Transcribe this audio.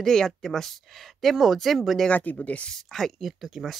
でやってます。でも全部ネガティブです。はい、言っときます。